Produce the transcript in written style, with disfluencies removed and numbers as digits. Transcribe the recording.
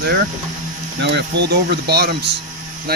There. Now we have fold over the bottoms.